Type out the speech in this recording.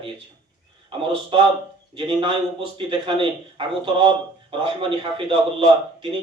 দিয়েছেন। আমার উস্তাদ যিনি নাই উপস্থিত এখানে, আবু তরাব রহমানী হাফিজাহুল্লাহ, তিনি।